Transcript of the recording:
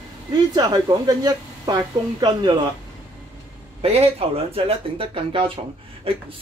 呢隻係講緊100公斤㗎啦，比起頭兩隻咧頂得更加重。